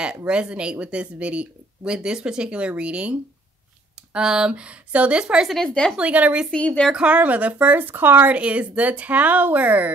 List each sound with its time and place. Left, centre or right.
0.3 s speech: centre
5.2 s speech: centre
5.6 s speech: centre
5.9 s speech: right
6.5 s a woman's voice: left
7.0 s a woman's voice: right
8.4 s a woman's voice: right